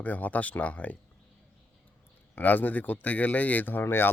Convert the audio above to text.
হতাশ না হয়। রাজনীতি করতে গেলেই এই ধরনের।